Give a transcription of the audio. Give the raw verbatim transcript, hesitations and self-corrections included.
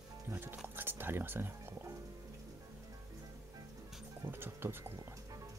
今ちょっとカチッと貼りましたね。こう。これちょっとずつこう。